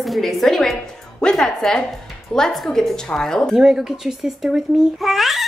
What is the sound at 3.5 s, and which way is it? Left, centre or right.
A woman's voice, centre.